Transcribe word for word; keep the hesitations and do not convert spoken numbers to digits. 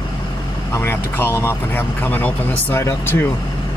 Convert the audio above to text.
I'm gonna have to call him up and have him come and open this side up too.